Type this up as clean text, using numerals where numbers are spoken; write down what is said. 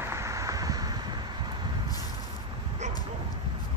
(no speech)